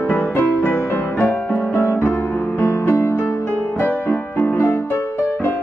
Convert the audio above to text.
(no speech)